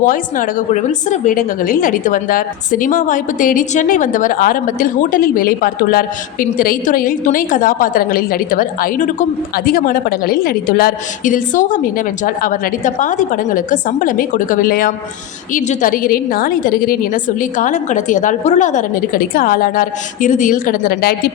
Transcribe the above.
Boys நாடக குழுவில் சிறு வேடங்களில் நடித்து வந்தார். சினிமா வாய்ப்பு தேடி சென்னை வந்தவர் ஆரம்பத்தில் ஹோட்டலில் வேலை பார்த்துள்ளார். பின் திரைத்துறையில் துணை கதாபாத்திரங்களில் நடித்தவர் 500க்கும் அதிகமான படங்களில் நடித்துள்ளார். இதில் சோகம் என்னவென்றால் அவர் நடித்த பாதி படங்களுக்கு சம்பளமே கொடுக்கவில்லையாம். இன்று தருகிறேன், நாளை தருகிறேன் என சொல்லி காலம் கடத்தியதால் பொருளாதார நெருக்கடிக்கு ஆளானார். இறுதியில் கடந்த 2000.